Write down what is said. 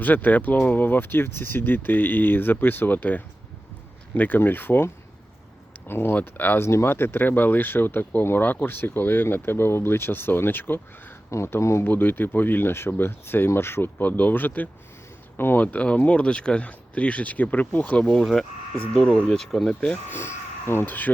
Вже тепло в автівці сидіти і записувати не камільфо. От, а знімати треба лише у такому ракурсі, коли на тебе в обличчя сонечко. От, тому буду йти повільно, щоб цей маршрут подовжити. От, мордочка трішечки припухла, бо вже здоров'ячко не те. От, що.